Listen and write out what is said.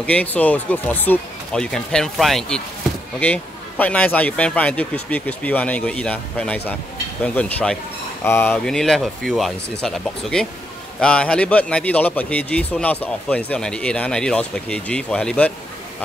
Okay, so it's good for soup, or you can pan fry and eat. Okay, quite nice. You pan fry until crispy, crispy one, then you go eat. Quite nice. Go and try. We only left a few inside the box, okay? Halibut, $90 per kg. So now's the offer instead of 98, $90 per kg for halibut.